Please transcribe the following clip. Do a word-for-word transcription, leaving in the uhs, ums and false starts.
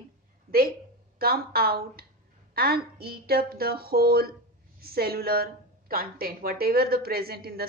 They come out and eat up the whole cellular content, whatever the present in the.